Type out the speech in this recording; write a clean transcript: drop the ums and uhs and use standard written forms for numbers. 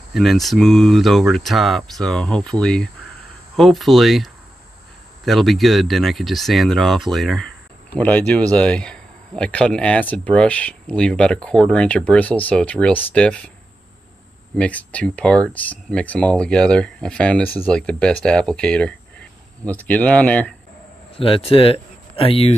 And then smooth over the top. So hopefully that'll be good. Then I could just sand it off later. What I do is I cut an acid brush, leave about a quarter inch of bristle so it's real stiff. Mix two parts, mix them all together. I found this is like the best applicator. Let's get it on there. So that's it. I use